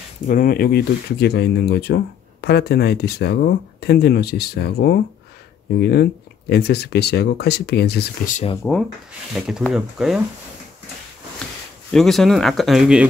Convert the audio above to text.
그러면 여기도 두 개가 있는 거죠. Paratenomitis하고 tendinosis하고 여기는 enthesopathy하고 calcific enthesopathy하고 이렇게 돌려볼까요? 여기서는 아까 여기.